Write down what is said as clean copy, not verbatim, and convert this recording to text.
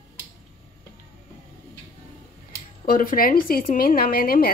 और फ्रेंड्स, इसमें ना मैंने